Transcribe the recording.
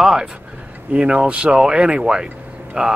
You know, so anyway,